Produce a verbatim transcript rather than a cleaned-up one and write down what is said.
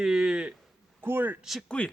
구월 십구일.